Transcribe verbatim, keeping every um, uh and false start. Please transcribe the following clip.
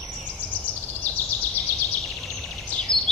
(no speech)